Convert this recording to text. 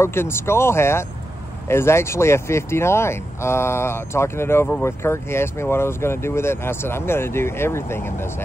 Broken Skull hat is actually a 59. Talking it over with Kirk, he asked me what I was going to do with it, and I said, I'm going to do everything in this hat.